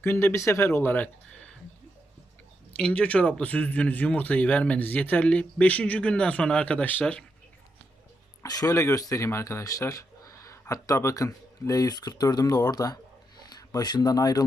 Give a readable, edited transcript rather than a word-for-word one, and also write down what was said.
Günde bir sefer olarak ince çorapla süzdüğünüz yumurtayı vermeniz yeterli. 5. günden sonra arkadaşlar, şöyle göstereyim arkadaşlar. Hatta bakın, L144'üm de orada. Başından ayrılmış.